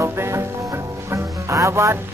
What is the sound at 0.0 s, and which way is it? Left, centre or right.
Music, right.